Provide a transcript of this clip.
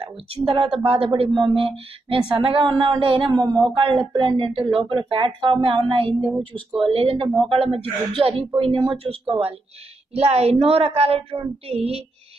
వచ్చిన తర్వాత బాధపడి మేము సన్నగా ఉన్నామండి అయినా మా మోకాళ్ళ నొప్పులు అంటే లోపల ఫ్యాట్ ఫామ్ ఏమన్నా అయిందేమో చూసుకోవాలి, లేదంటే మోకాళ్ళ మధ్య గుజ్జు అరిగిపోయిందేమో చూసుకోవాలి. ఇలా ఎన్నో రకాలైనటువంటి.